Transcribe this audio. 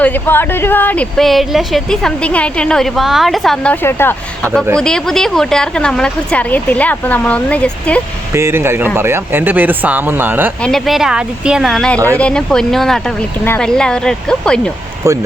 ഒരുപാട് ഒരുപാട് ഇപ്പൊ 7 ലക്ഷത്തി സംതിങ് ആയിട്ടുണ്ട്. ഒരുപാട് സന്തോഷം കേട്ടോ. അപ്പൊ പുതിയ പുതിയ കൂട്ടുകാർക്ക് നമ്മളെ കുറിച്ച് അറിയത്തില്ല. അപ്പൊ നമ്മളൊന്ന് ജസ്റ്റ് പേരും കാര്യങ്ങളും പറയാം. എന്റെ പേര് സാം എന്നാണ്. എന്റെ പേര് ആദിത്യ എന്നാണ്. എല്ലാവരും എന്നെ പൊന്നു എന്നാട്ടോ വിളിക്കുന്നത്. അപ്പൊ എല്ലാവർക്കും പൊന്നു. പൊന്നു.